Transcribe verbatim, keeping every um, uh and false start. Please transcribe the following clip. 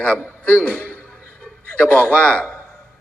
ครับ ซึ่ง จะบอกว่า